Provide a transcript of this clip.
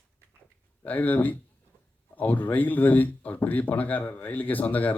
ரயில் ரவி, அவர் ரயில் ரவி, அவர் பெரிய பணக்காரர், ரயிலுக்கே சொந்தக்காரர்.